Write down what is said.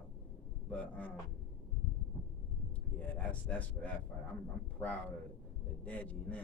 But yeah, that's for that fight. I'm proud of Deji and them.